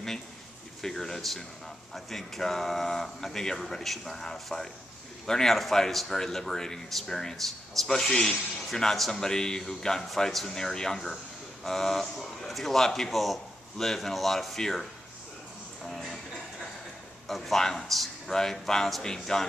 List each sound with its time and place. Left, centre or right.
0.8 s a man's voice: centre
15.9 s speech: centre
17.3 s speech: centre